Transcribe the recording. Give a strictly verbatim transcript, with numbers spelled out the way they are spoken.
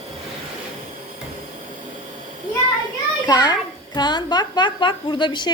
Ya ya Kaan, Kaan bak bak bak burada bir şey.